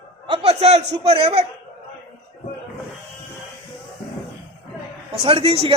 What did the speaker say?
अप्पा चल, सुपर आहे बघ. 350.